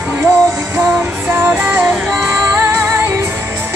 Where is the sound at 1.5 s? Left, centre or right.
Centre.